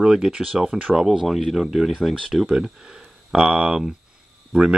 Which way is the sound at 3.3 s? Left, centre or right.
Centre.